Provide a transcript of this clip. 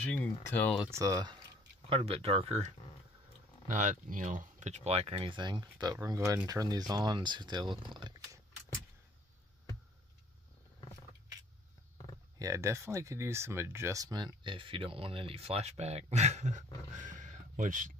As you can tell, it's quite a bit darker. Not, you know, pitch black or anything, but we're gonna go ahead and turn these on and see what they look like. Yeah, I definitely could use some adjustment if you don't want any flashback, which